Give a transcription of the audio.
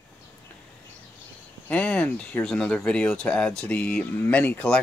And here's another video to add to the many collections.